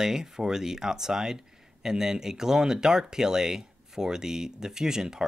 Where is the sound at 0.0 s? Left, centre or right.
Centre.